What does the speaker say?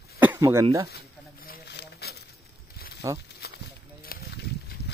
Maganda. Oh.